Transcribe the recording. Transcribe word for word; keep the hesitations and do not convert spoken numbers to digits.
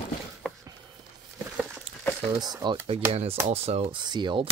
So this, uh, again, is also sealed.